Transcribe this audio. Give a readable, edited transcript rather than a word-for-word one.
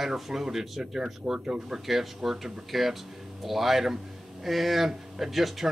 Lighter fluid, it'd sit there and squirt those briquettes, squirt the briquettes, light them, and it just turned.